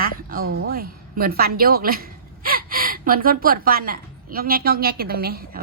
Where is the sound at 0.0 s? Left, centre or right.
Right.